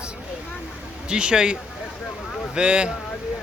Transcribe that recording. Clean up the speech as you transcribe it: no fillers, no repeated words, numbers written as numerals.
Dzisiej we